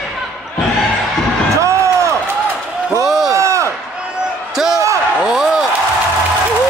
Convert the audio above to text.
저! 자! 오!